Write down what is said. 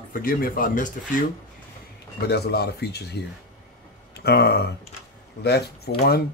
Forgive me if I missed a few, but there's a lot of features here. That's for one.